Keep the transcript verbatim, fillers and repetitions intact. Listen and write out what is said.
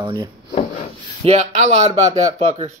Telling you. Yeah, I lied about that, fuckers.